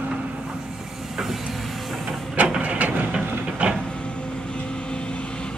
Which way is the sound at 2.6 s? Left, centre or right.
Right.